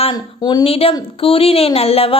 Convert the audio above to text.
நான் உன்னிடம் கூறினேன் அல்லவா?